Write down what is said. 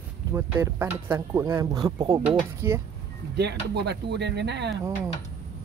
Cuma tayar depan dia tersangkut dengan perut bawah sikit eh. Jack tu buah batu dia naik. Oh.